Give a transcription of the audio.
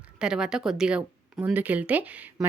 తర్వాత కొద్దిగా ముందుకెళ్తే.